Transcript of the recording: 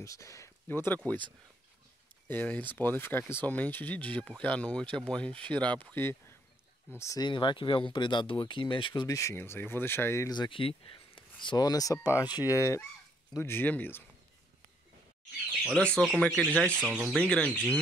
E outra coisa, eles podem ficar aqui somente de dia, porque à noite é bom a gente tirar, porque não sei, vai que vem algum predador aqui e mexe com os bichinhos. Aí eu vou deixar eles aqui só nessa parte do dia mesmo. Olha só como é que eles já estão, estão bem grandinhos.